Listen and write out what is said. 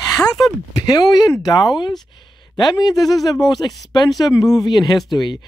Half a billion dollars? That means this is the most expensive movie in history.